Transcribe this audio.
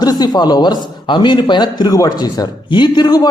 మద్రసీ followers Amin పైన తిరుగుబాటు చేశారు. ఈ తిరుగుబాటు